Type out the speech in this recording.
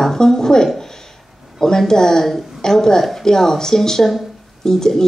分会，我们的 Albert 廖先生，你。